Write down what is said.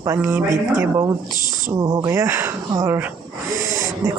पानी भीग के बहुत हो गया। और देखो।